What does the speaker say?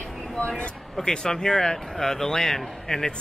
Okay, so I'm here at the land, and it's